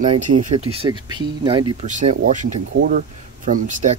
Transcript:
1956 P 90% Washington quarter from Stack.